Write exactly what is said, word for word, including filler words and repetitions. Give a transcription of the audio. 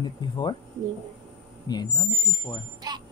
It before? Never. Me, I done it before.